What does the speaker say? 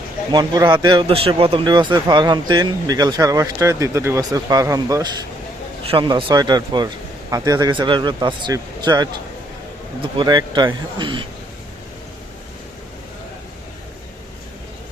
মনপুর হাতিয়ার উদ্দেশ্যে প্রথম বাসে ফারহান 3 বিকাল 5:30টায়, দ্বিতীয়টি বাসে ফারহান 10 সন্ধ্যা 6টার পর। হাতিয়া থেকে ছেড়ে আসবে তাসরিফ 4 দুপুর 1টায়।